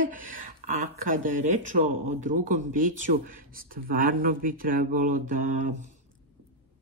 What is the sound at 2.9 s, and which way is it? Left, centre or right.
Speech, right.